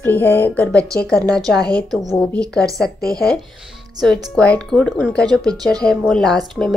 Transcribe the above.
Free है, अगर बच्चे करना चाहे तो वो भी कर सकते हैं। So it's quite good. उनका जो पिक्चर है वो लास्ट में मैं।